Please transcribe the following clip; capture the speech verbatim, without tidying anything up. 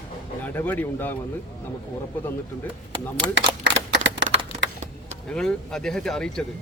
നടപടി ഉണ്ടാകുമെന്ന് നമുക്ക് ഉറപ്പ് തന്നിട്ടുണ്ട്. നമ്മൾ ഞങ്ങൾ അദ്ദേഹത്തെ അറിയിച്ചത്.